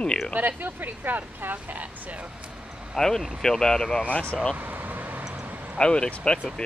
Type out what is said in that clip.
You? But I feel pretty proud of Cowcat, so. I wouldn't feel bad about myself. I would expect that the